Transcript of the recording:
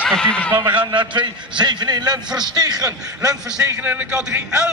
Sportieve, maar we gaan naar 2, 7, 1, Len Verstegen. Len Verstegen in de categorie L.